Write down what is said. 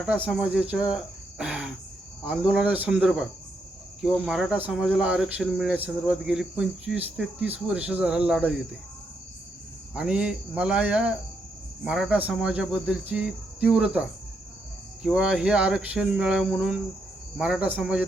मराठा समाजाच्या आंदोलनासंदर्भात किंवा मराठा समाजाला आरक्षण मिळण्यासंदर्भात गेली 25 ते 30 वर्ष झाला लढा देते आणि मला या मराठा समाजाबद्दलची तीव्रता किंवा हे आरक्षण मिळावं म्हणून मराठा समाजात.